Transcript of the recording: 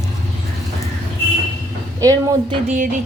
এর মধ্যে দিয়ে দিচ্ছি।